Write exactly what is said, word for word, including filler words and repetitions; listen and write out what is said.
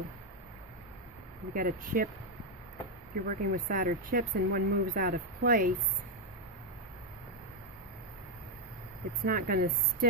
You got a chip, if you're working with solder chips and one moves out of place, it's not gonna stick.